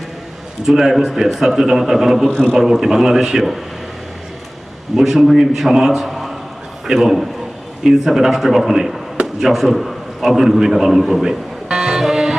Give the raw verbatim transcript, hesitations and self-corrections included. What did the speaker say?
জুলাই আগস্টের ছাত্র জনতার গণঅভ্যুত্থান পরবর্তী বাংলাদেশেও বৈষম্যহীন সমাজ এবং ইনসাফের রাষ্ট্র গঠনে যশোর অগ্রণী ভূমিকা পালন করবে।